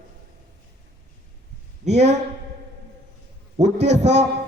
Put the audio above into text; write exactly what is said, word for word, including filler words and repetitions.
নিয়ে উদ্দেশ্য।